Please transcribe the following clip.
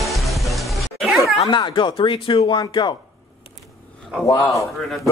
I'm not. Go. 3, 2, 1, go. Wow.